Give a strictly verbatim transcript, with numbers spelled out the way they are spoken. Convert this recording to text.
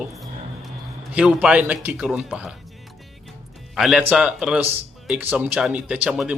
हे उपाय नक्की करून पहा. आल्याचा रस एक चमचा आणि त्याच्यामध्ये.